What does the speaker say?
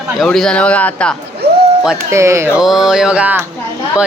एवढी जण बघा आता पत्ते. हो, हे बघा.